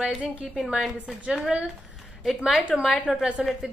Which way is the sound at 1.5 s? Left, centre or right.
Centre.